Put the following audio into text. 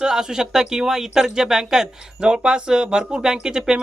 असू शकतं किंवा इतर जे बँक आहेत, जवळपास भरपूर बँकेचे पेमेंट.